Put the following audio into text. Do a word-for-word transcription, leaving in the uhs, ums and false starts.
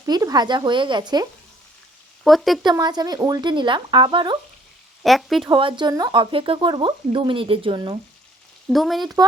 পিঠ ভাজা হয়ে গেছে। প্রত্যেকটা মাছ আমি উল্টে নিলাম। আবারও এক পিঠ হওয়ার জন্য অপেক্ষা করব দু মিনিটের জন্য। দু মিনিট পর।